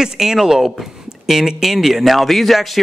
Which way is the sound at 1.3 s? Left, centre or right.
Centre.